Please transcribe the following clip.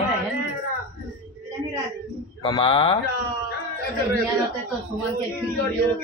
मामा। तो।